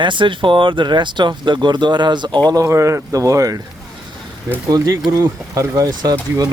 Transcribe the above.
Message for the rest of the gurdwaras all over the world. بالکل جی، گرو ہر رائے صاحب جی ولوں۔